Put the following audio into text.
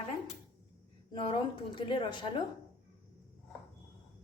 নরম তুলতুলে রসালো।